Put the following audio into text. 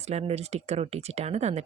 ഒരു സ്റ്റിക്കർ ഒട്ടിച്ചിട്ടാണ് തന്നിട്ടുള്ളത്.